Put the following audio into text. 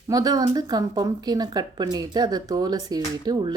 வந்து பம்கினை கட் பண்ணிக்கிட்டு அதை தோலை சீவிட்டு உள்ளே.